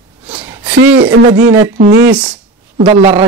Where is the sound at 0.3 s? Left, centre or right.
Centre.